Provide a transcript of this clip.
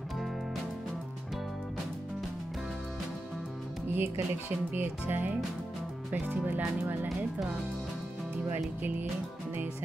ये कलेक्शन भी अच्छा है, फेस्टिवल आने वाला है तो आप दिवाली के लिए नए।